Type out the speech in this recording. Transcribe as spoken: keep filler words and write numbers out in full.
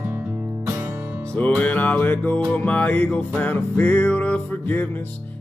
So when I let go of my ego, found a field of forgiveness.